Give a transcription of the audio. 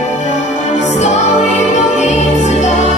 The story begins to go.